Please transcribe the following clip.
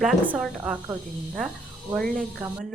Black salt ಹಾಕೋದ್ರಿಂದ ಒಳ್ಳೆ ಘಮಲು.